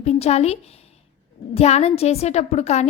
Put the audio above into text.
వినిపించాలి. ధ్యానం చేసేటప్పుడు కానీ.